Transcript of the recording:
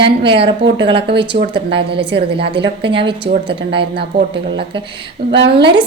ഞാൻ വേറെ പോട്ടുകളൊക്കെ വെച്ച് കൊടുത്തിട്ടുണ്ടായിരുന്നില്ല ചെറുതിൽ, അതിലൊക്കെ ഞാൻ വെച്ച് കൊടുത്തിട്ടുണ്ടായിരുന്നു. ആ പോട്ടുകളിലൊക്കെ വളരെ.